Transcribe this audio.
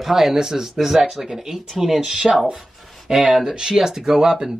High, and this is actually like an 18-inch shelf, and she has to go up and